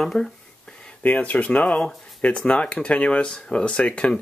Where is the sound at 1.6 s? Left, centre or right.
Centre.